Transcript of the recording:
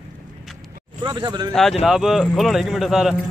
اے جناب، کھولو نا ایک منٹ سر۔